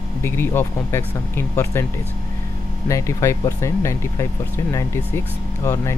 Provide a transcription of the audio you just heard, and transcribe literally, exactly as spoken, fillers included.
Degree of compaction in percentage ninety-five percent, ninety-five percent, ninety-six or